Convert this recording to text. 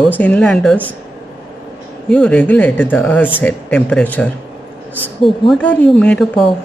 Those inlanders, you regulate the Earth's temperature. So what are you made up of?